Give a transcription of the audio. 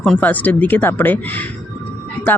এখন ফার্স্টের দিকে। তারপরে।